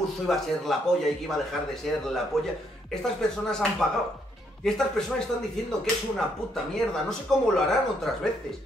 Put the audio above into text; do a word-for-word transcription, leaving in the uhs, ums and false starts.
Iba a ser la polla y que iba a dejar de ser la polla. Estas personas han pagado. Y estas personas están diciendo que es una puta mierda. No sé cómo lo harán otras veces.